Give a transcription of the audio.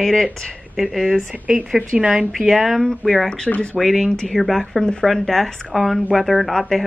Made it. It is 8:59 p.m. We are actually just waiting to hear back from the front desk on whether or not they